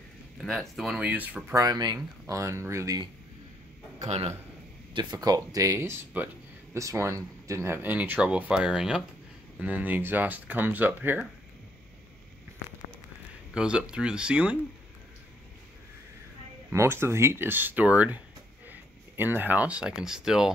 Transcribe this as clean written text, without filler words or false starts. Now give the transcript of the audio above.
And that's the one we use for priming on really kind of difficult days, but this one didn't have any trouble firing up. And then the exhaust comes up here, goes up through the ceiling. Most of the heat is stored in the house. I can still